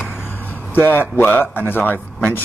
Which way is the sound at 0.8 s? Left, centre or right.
Left.